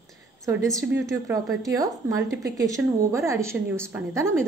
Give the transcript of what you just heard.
So distributive property of multiplication over addition use பண்ணி தான் நம்ம.